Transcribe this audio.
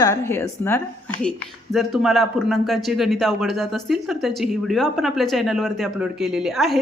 हे असणार आहे. जर तुम्हाला अपूर्णांकाचे गणित अवघड जात असतील तर त्याचेही व्हिडिओ आपण आपल्या चॅनलवरती अपलोड केलेले आहेत.